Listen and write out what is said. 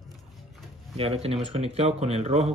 Ya lo tenemos conectado con el rojo.